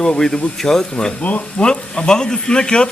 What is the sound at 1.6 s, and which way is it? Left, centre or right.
Speech, left.